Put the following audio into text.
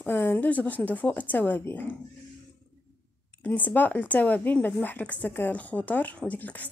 ندوزو باش نضيفو التوابل. بالنسبة للتوابل، بعد ما حركت داك الخضر وديك الكفتة.